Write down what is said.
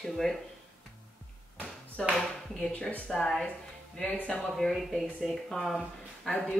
To it. So get your size. Very simple, very basic. I do